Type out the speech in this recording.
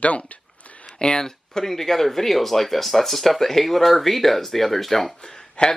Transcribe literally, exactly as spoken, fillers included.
Don't. And putting together videos like this, that's the stuff that Haylett R V does, the others don't. Having